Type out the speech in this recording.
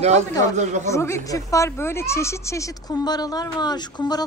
Ne aldıklarımıza bir bakalım. Rubik küp var. Böyle çeşit çeşit kumbaralar var. Şu kumbaralar.